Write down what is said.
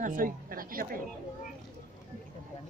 Soy Carajita P.